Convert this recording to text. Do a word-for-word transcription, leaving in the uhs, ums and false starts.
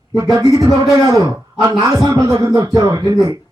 ఈ గగ్గిగిద్ది ఒకటే కాదు, ఆ నాగసానపల్లి దగ్గర వచ్చే ఒకటి ఉంది.